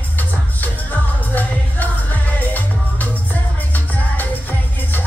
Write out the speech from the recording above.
ทำฉัน lonely lonely ก็รู้เธอไม่จริงใจแค่คิดจะ